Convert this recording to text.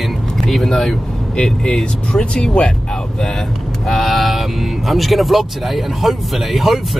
Even though it is pretty wet out there. I'm just going to vlog today and hopefully,